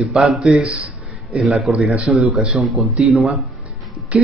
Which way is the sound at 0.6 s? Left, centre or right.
Right.